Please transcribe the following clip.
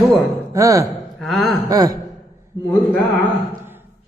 ಹಾಂ. ಮುಂದ.